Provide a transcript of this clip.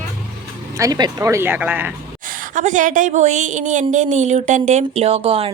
അതിൽ പെട്രോൾ ഇല്ല കളെ. അപ്പോൾ ചേട്ടായി പോയി. ഇനി എന്റെയും നീലൂട്ടന്റെയും ലോകമാണ്.